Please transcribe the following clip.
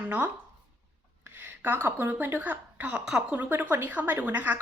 เนาะ ก็ขอบคุณเพื่อนๆทุกคนที่เข้ามาดูนะคะ